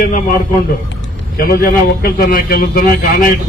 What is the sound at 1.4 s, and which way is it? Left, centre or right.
A man's voice, left.